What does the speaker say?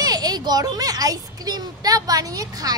এই গরমে আইসক্রিমটা বানিয়ে খাই।